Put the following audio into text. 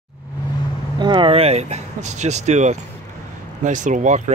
All right, let's just do a nice little walk around.